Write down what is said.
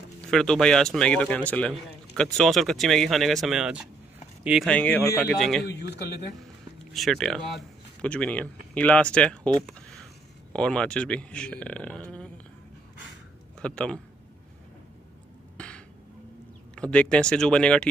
फिर तो भाई आज तो मैगी तो कैंसिल है। सॉस और कच्ची मैगी खाने का समय आज, यही खाएंगे और खा के जाएंगे। यूज़ कर लेते हैं। शिट यार, कुछ भी नहीं है, ये लास्ट है होप। और माचिस भी ख़त्म। अब देखते हैं इससे जो बनेगा ठीक।